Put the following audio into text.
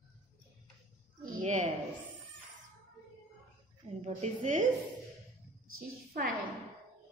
Yes. And what is this? This is 5.